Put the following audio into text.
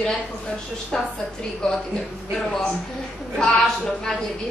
Rekao, kaže, šta sa 3 godine, vrlo važno, manje.